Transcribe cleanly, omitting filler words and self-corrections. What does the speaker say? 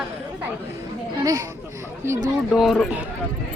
ನೋಡಿ, ಇದು ಡೋರು.